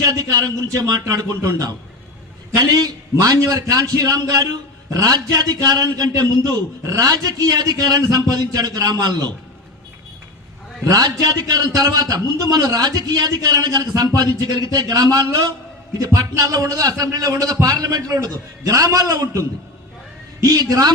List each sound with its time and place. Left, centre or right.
0.3 s a man's voice: right
3.2 s a man's voice: right
10.8 s a man's voice: right